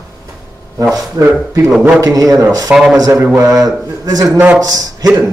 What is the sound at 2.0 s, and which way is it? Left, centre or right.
Speech, right.